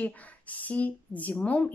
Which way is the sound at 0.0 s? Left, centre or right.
Left.